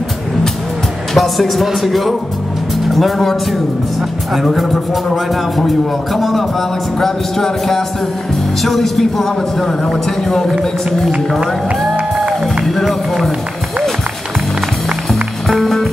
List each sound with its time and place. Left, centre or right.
1.1 s speech: centre
4.5 s speech: centre
12.6 s speech: centre
15.6 s music: centre